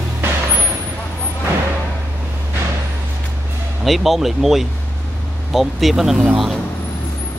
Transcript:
នេះបូមលេខ1 បូមទៀបហ្នឹងអ្នកនរ។